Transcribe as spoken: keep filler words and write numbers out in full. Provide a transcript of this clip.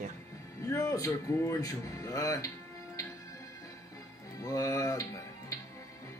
Я закончил, да? Ладно.